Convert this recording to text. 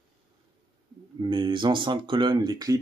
Mes enceintes colonnes, les clips.